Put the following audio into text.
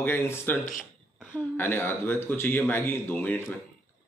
हो गया इंस्टेंट। यानी अद्वैत को चाहिए मैगी 2 मिनट में।